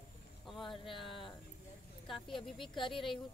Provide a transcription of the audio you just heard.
और काफ़ी अभी भी कर ही रही हूँ।